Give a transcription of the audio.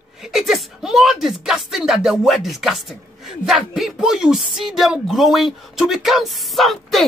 It is more disgusting than the word disgusting. That people, you see them growing to become something.